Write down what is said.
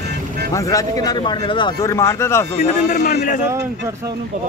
हंसराज जी, किन्ना रिमांड मिला, दस दो, रिमांड ते दस दो। किन्ने दिन दा रिमांड मिलेआ सर? इंस्पैक्टर साहब नूं पता।